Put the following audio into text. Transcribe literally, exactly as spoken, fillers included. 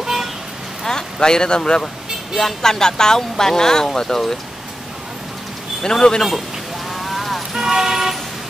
Hah? Lahirnya tahun berapa? Yang nggak tahu, Mbak. Oh, nggak tahu ya. Minum dulu, minum, Bu. Ya.